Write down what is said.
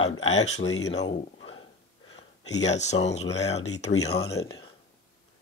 I actually, you know, he got songs with LD 300.